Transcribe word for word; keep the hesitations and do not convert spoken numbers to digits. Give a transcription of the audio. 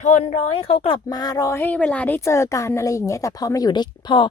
ทนรอให้เขากลับมารอให้เวลาได้เจอกันอะไรอย่างเงี้ยแต่พอมาอยู่ได้พอ